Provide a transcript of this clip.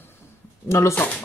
Non lo so.